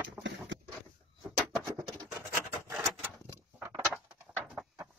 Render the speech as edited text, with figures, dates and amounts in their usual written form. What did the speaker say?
(no speech)